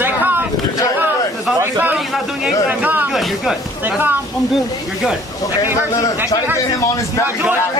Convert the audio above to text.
Stay calm. You're good. As long as you're not doing anything, you're good. You're good. Stay calm. I'm good. You're good. Okay, look. Try to get him on his back.